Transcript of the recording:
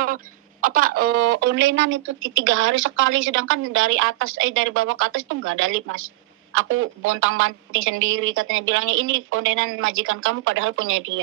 apa onlinean itu 3 hari sekali, sedangkan dari atas, dari bawah ke atas itu nggak ada lift, Mas. Aku pontang-panting sendiri, katanya bilangnya ini onlinean majikan kamu padahal punya dia.